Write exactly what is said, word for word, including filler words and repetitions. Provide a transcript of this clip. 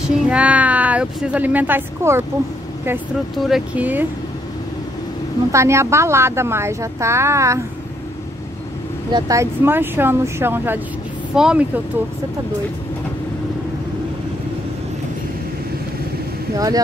Ah, eu preciso alimentar esse corpo, porque a estrutura aqui não tá nem abalada mais, já tá, já tá desmanchando o chão já de, de fome que eu tô. Você tá doido. E olha